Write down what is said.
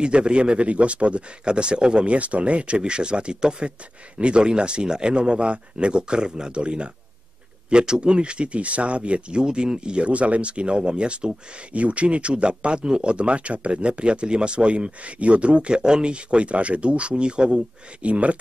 Ide vrijeme, veli Gospod, kada se ovo mjesto neće više zvati Tofet, ni dolina sina Enomova, nego krvna dolina. Jer ću uništiti savjet Judin i Jeruzalemski na ovom mjestu i učinit ću da padnu od mača pred neprijateljima svojim i od ruke onih koji traže dušu njihovu i mrtvi.